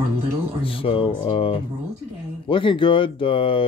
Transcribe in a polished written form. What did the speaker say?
So, looking good.